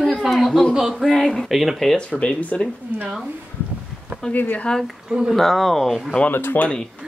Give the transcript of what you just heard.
From Uncle Greg. Are you going to pay us for babysitting? No. I'll give you a hug. No, I want a 20.